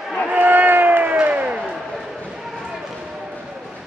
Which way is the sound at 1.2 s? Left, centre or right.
Right.